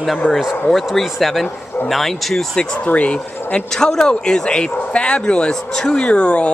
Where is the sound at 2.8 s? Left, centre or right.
Left.